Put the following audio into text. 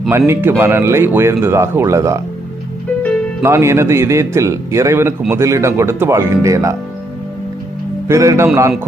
மன்னிக்கும் மனநிலை உயர்ந்ததாக உள்ளதா? நான் எனது இதயத்தில் இறைவனுக்கு முதலிடம் கொடுத்து வாழ்கின்றேனா? பிறரிடம் நான்